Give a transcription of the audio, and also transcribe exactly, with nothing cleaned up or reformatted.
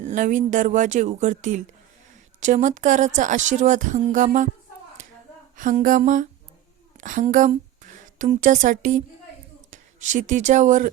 नवीन दरवाजे उघडतील. चमत्काराचा आशीर्वाद हंगामा हंगामा हंगाम तुमच्यासाठी क्षितिजावर.